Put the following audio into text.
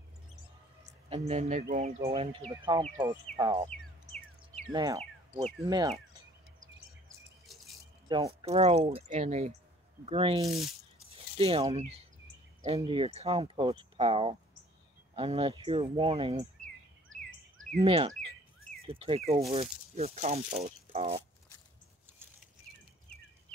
And then they're going to go into the compost pile. Now, with mint, don't throw any green stems into your compost pile unless you're wanting mint to take over your compost pile.